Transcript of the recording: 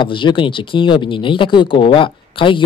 19日金曜日に成田空港は開業。